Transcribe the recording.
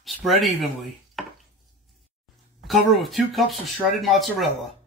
Spread evenly. Cover with 2 cups of shredded mozzarella.